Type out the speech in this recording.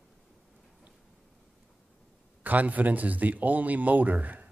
Confidence is the only motor.